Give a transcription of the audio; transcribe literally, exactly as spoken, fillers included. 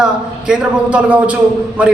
కేంద్ర ప్రభుత్వాలు కావచ్చు మరి.